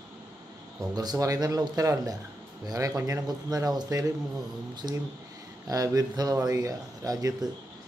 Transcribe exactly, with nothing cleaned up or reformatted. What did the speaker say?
കോൺഗ്രസ് പറയുന്നതിനുള്ള ഉത്തരമല്ല. വേറെ കൊഞ്ഞനം കുത്തുന്നൊരവസ്ഥയിൽ മുസ്ലിം വിരുദ്ധത പറയുക, രാജ്യത്ത്.